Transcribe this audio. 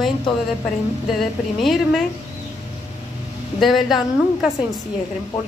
Momento de deprimirme. De verdad, nunca se encierren.